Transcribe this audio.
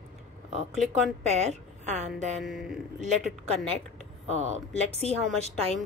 Click on pair and then let it connect. Let's see how much time